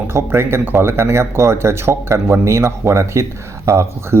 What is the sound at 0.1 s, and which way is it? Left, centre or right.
Speech, right.